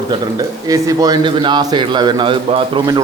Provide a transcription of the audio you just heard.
കൊടുത്തിട്ടുണ്ട്. AC point പിന്നെ ആ സൈഡിലാണ് വരുന്നത്. അത് ബാത്റൂമിന്റെ.